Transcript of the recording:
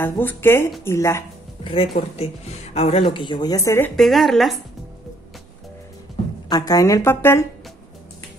Busqué y las recorté. Ahora lo que yo voy a hacer es pegarlas acá en el papel.